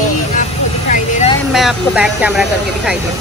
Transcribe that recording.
आपको दिखाई दे रहा है, मैं आपको बैक कैमरा करके दिखाई देती हूँ।